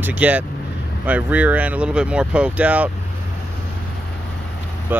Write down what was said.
To get my rear end a little bit more poked out.